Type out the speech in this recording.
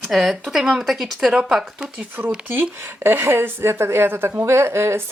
Tutaj mamy taki czteropak Tutti Frutti, ja to tak mówię,